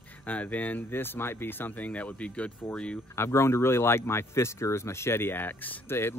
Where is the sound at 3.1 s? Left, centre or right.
Left.